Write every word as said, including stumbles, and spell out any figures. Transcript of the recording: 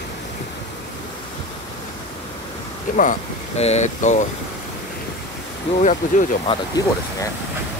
今、えー、っと、ようやくじゅうじをまだ以後ですね。